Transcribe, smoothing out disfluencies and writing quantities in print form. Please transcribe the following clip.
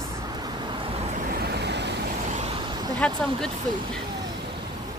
We had some good food.